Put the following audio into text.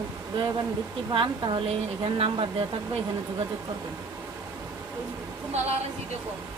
হৃদয়বান ব্যক্তি পান তাহলে এখানে নাম্বার দেওয়া থাকবে, এখানে যোগাযোগ করবেন।